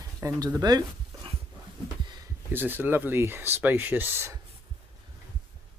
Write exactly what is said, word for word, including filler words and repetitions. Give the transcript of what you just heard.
End of the boot. Gives us a lovely spacious